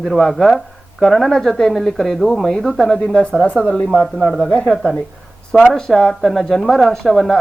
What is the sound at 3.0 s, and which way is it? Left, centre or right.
Speech, centre.